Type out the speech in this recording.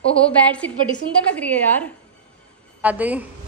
ओहो, बेडशीट बड़ी सुंदर लग रही है यार।